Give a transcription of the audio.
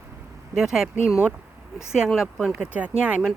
เดี๋ยวแถบนี้หมดเสี้ยงแล้วเปิ้นก็จะย้ายมัน